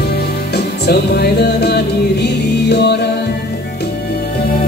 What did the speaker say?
Sa Mylan ani rili ora.